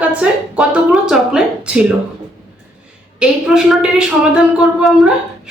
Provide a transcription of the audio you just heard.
কাছে কতগুলো চকলেট ছিল? এই প্রশ্নটিরই সমাধান করব আমরা।